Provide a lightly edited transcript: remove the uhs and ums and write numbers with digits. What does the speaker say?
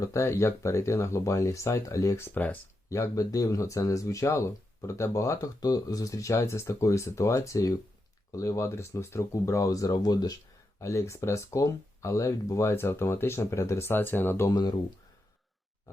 Про те, як перейти на глобальний сайт AliExpress. Як би дивно це не звучало, проте багато хто зустрічається з такою ситуацією, коли в адресну строку браузера вводиш aliexpress.com, але відбувається автоматична переадресація на домен .ru.